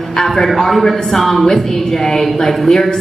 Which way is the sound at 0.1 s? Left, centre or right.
Centre.